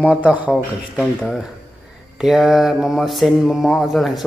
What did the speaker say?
Mob taub hau kawm tsis tau ntawv, thiab mob mob xeeb mob mob ob txoj leeg.